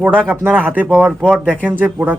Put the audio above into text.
Product আপনারা হাতে পাওয়ার পর দেখেন যে প্রোডাক্ট।